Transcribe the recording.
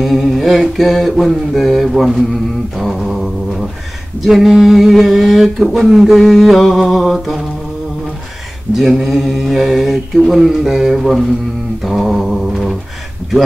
Eke wunde bonto, jeni eke wunde yoto, jeni eke wunde bonto.